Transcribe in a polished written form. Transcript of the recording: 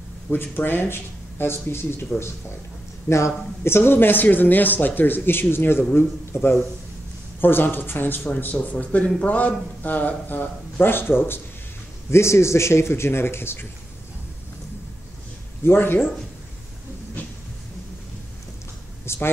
which branched as species diversified. Now, it's a little messier than this, like there's issues near the root about horizontal transfer and so forth, but in broad brushstrokes, this is the shape of genetic history. You are here. Despite